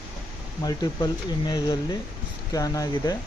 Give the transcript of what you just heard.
Multiple ಇಮೇಜಲ್ಲಿ scan ಆಗಿದೆ.